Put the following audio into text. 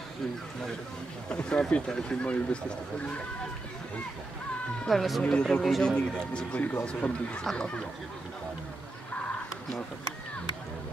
Sa ma pýtaj, či môžeš bez testu chodiť. Veľmi si mi to priblížil. Ako? No tak.